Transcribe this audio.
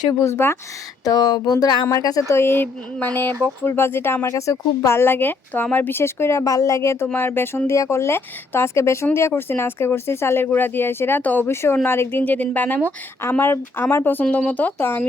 বুঝবা। তো বন্ধুরা, আমার কাছে তো এই মানে বকফুল ভাজিটা আমার কাছে খুব ভাল লাগে। তো আমার বিশেষ করে ভাল লাগে তোমার বেসন দিয়া করলে। তো আজকে বেসন দিয়া করছি না, আজকে করছি চালের গুঁড়া দিয়া সেটা। তো অবশ্যই অন্য আরেকদিন যেদিন বানাবো আমার আমার পছন্দ মতো, তো আমি।